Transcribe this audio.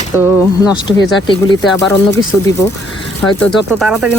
তো নষ্ট হয়ে যাক, এগুলিতে আবার অন্য কিছু দিব। হয়তো যত তাড়াতাড়ি।